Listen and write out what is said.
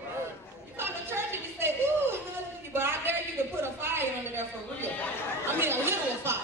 You come to church and you say, ooh, hallelujah, but I dare you to put a fire under there for real. I mean a literal fire.